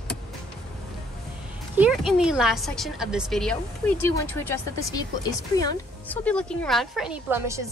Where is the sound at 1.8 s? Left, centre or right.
Centre.